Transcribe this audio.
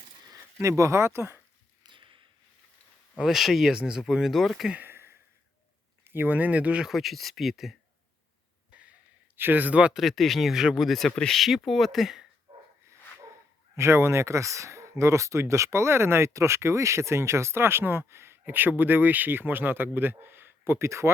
Небагато, але ще є знизу помідорки. І вони не дуже хочуть спіти. Через 2-3 тижні їх вже будеться прищіпувати. Вже вони якраз доростуть до шпалери, навіть трошки вище, це нічого страшного. Якщо буде вище, їх можна так буде попідхватити.